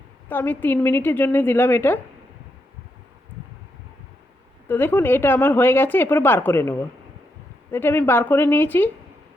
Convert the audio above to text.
তো আমি 3 মিনিটের জন্য দিলাম এটা। তো দেখুন এটা আমার হয়ে গেছে, এরপরে বার করে নেব। এটা আমি বার করে নিয়েছি।